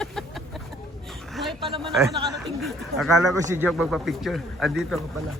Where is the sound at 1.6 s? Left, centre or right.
Centre.